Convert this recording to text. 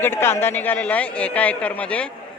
कांदा निघालेला आहे एका एकरमध्ये.